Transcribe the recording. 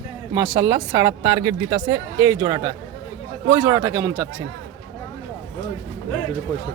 মাশাল্লাহ, সাড়ার টার্গেট দিতাছে এই জোড়াটা। ওই জোড়াটা কেমন চাচ্ছেন?